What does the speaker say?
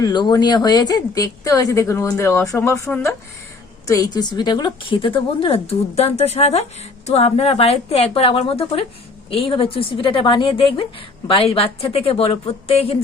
লোভনীয় হয়েছে, দেখতে হয়েছে দেখুন বন্ধুরা, অসম্ভব সুন্দর। তো এই চুষি পিঠাগুলো খেতে তো বন্ধুরা দুর্দান্ত স্বাদ হয়। তো আপনারা বাড়িতে একবার আমার মতো করে এইভাবে চুষি পিঠাটা বানিয়ে দেখবেন, বাড়ির বাচ্চা থেকে বড় প্রত্যেকে কিন্তু।